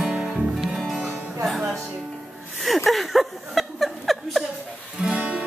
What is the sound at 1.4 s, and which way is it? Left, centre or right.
Music, centre.